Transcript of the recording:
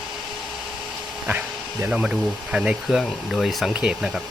อ่ะเดี๋ยวเรามาดูภายในเครื่องโดยสังเขปนะครับ